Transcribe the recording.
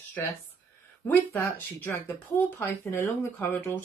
Stress. With that, she dragged the poor python along the corridor.